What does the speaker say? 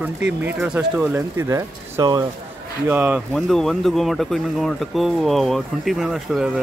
20 metres ಅಷ್ಟು length ಇದೆ. So ಈಗ ಒಂದು ಗುಮ್ಮಟಕ್ಕೂ ಇನ್ನೊಂದು ಗುಮ್ಮಟಕ್ಕೂ 20 ಮೀಟರ್ ಅಷ್ಟು.